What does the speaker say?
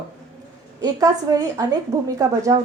एकाच वेळी अनेक भूमिका बजावणं.